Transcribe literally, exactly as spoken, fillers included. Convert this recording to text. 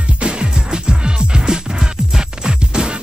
(no speech)